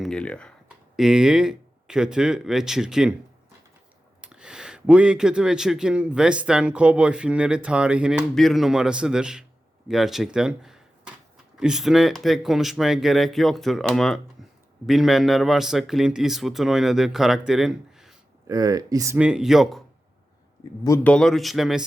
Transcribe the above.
Geliyor. İyi, kötü ve çirkin. Bu iyi, kötü ve çirkin western cowboy filmleri tarihinin bir numarasıdır. Gerçekten. Üstüne pek konuşmaya gerek yoktur ama bilmeyenler varsa Clint Eastwood'un oynadığı karakterin ismi yok. Bu dolar üçlemesi.